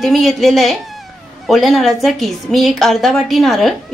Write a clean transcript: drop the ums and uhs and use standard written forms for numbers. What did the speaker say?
ते मी घेतलेलं आहे ओल्या नारळाचा किस. मी एक अर्धा वाटी नारळ.